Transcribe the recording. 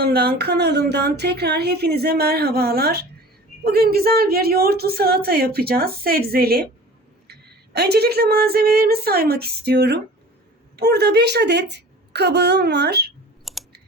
Kanalımdan tekrar hepinize merhabalar. Bugün güzel bir yoğurtlu salata yapacağız, sebzeli. Öncelikle malzemelerimi saymak istiyorum. Burada 5 adet kabağım var.